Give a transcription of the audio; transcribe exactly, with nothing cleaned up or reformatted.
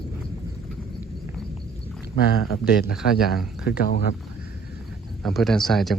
มาอัปเดตราคายางคือเก่าครับ อำเภอด่านซ้ายจัง